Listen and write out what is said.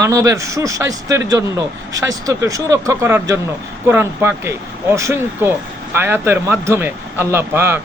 মানবের সুস্বাস্থ্যের জন্য, স্বাস্থ্যকে সুরক্ষা করার জন্য কোরআন পাকে অসংখ্য আয়াতের মাধ্যমে আল্লাহ পাক।